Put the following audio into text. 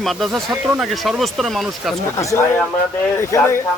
মাদ্রাসার ছাত্র নাকি সর্বস্তরের মানুষ কাজ করতেছে? আসলে এখানে।